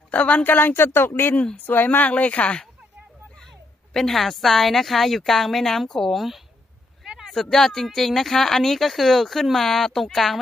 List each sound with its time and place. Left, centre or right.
0.1 s speech: left
3.9 s speech: centre
7.4 s speech: centre